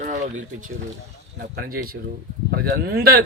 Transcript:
గెలిపించారు, నాకు పని చేసారు. ప్రజలందరూ.